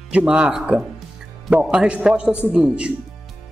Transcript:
De marca? Bom, a resposta é o seguinte.